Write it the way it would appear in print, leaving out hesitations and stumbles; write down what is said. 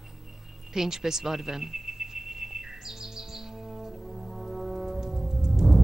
Թե ինչպես վարվեմ։